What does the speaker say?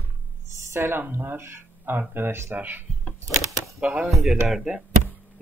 Selamlar arkadaşlar. Daha öncelerde